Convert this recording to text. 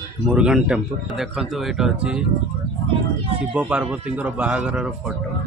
Murugan temple. ଦେଖନ୍ତୁ, ଏଇଟା ଅଛି ଶିବ ପାର୍ବତୀଙ୍କର ବାହାଘରର ଫଟୋ।